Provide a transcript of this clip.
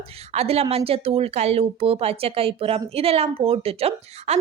அதில் மஞ்சத்தூள், கல் உப்பு, பச்சை கைப்புறம் இதெல்லாம் போட்டுட்டு.